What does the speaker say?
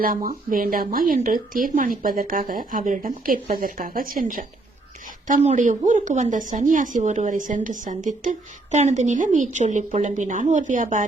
வேண்டாமா என்று தீர்மானிப்பதற்காக அவரிடம் கேட்பதற்காக சென்றார். தம்முடைய ஊருக்கு வந்த சன்னியாசி ஒருவரை சென்று சந்தித்து தனது நிலைமையை சொல்லி புலம்பினான் ஒரு வியாபாரி.